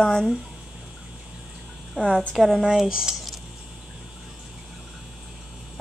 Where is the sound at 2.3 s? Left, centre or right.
Centre.